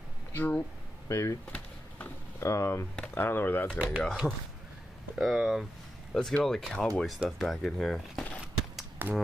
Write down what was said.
Maybe. I don't know where that's gonna go. Let's get all the cowboy stuff back in here.